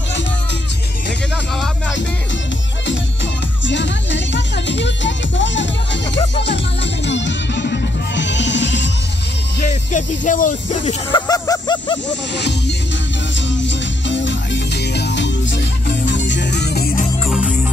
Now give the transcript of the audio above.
निकिता कबाब में हड्डी। यहाँ लड़का कंफ्यूज है कि दो लड़कियों में से किसको वरमाला पहनाऊं। ये इसके पीछे वो उसके पीछे।